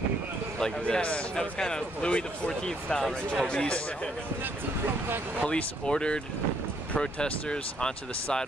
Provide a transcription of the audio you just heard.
Like this. That was kind of Louis XIV style right there. Police ordered protesters onto the sidewalk.